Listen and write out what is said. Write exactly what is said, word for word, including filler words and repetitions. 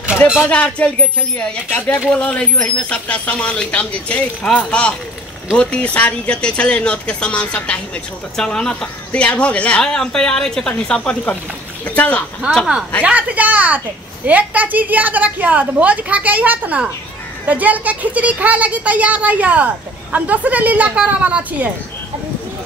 रे बाजार चलि गेल छलियै, एकटा बैगो लऽ लेलियै, ओहिमे सबटा सामान ओहिठाम जे छै। हाँ। हाँ, धोती साड़ी जते छलै नोत के सामान सबटा एहिमे छौ। तऽ चल आना तऽ। तैयार भऽ गेलै? हम तैयारे छै तखनी सब कथी करबी। चल। हाँ हाँ, जात जात एकटा चीज याद रखियत, भोज खा के अइहत ना तऽ जेल के खिचड़ी खाए लगी तैयार रहियत। हम दोसरे लीला करऽ वाला छियै।